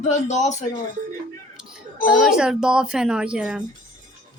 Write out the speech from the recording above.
Ben daha fena. Arkadaşlar, daha fena Kerem.